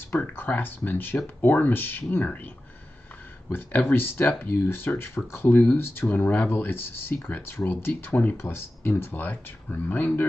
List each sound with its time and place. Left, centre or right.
0.4 s speech: left
3.5 s speech: left